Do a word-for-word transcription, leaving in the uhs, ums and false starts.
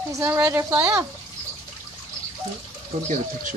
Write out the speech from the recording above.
He's not ready to fly off. Go get a picture.